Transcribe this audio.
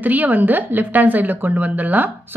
3 வந்து left hand சைடில் கொண்டு வந்துடலாம்.